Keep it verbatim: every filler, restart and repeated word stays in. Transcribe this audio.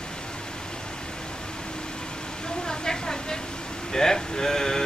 to hundrede og seksoghalvfems. Ja, øh.